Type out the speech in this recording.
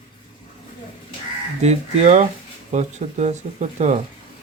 দ্বিতীয় বছর আছে কত?